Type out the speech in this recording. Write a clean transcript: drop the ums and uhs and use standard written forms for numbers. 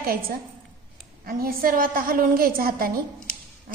टाकायचं आणि हे सर्व आता हलवून घ्यायचं हाताने.